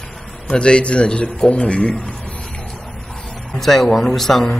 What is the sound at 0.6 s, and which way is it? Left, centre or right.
A man's voice, left.